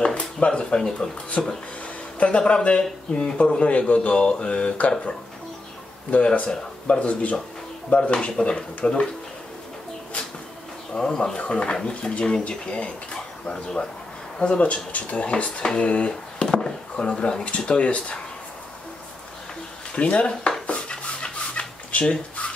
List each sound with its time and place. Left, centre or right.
0.0 s a sound: left
1.4 s speech: left
6.0 s speech: left
10.9 s speech: centre
16.4 s speech: centre
20.0 s speech: left
20.6 s dishes: left